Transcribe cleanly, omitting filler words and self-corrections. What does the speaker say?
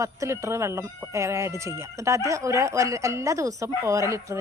10 litre വെള്ളം add ചെയ്യുക. എന്നിട്ട് അത് എല്ലാ ദിവസവും ഓരോ ലിറ്റർ.